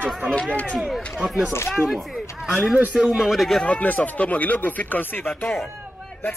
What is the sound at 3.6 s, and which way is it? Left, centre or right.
Speech, left.